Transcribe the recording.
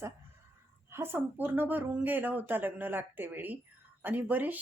हा संपूर्ण भरून गेला होता लग्न लागते वेळी आणि बरेच.